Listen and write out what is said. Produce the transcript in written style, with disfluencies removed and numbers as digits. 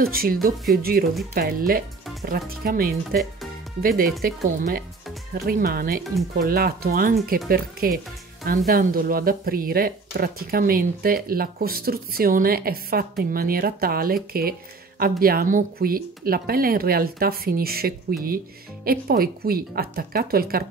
Il doppio giro di pelle, praticamente vedete come rimane incollato, anche perché andandolo ad aprire praticamente la costruzione è fatta in maniera tale che abbiamo qui la pelle in realtà finisce qui e poi qui attaccato al